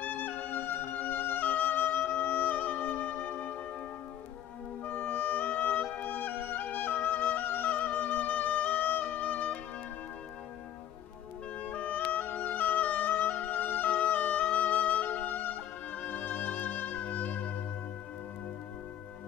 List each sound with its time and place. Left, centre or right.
0.0 s music: left
4.8 s music: left
11.6 s music: left